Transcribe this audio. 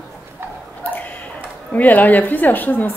Oui, alors il y a plusieurs choses dans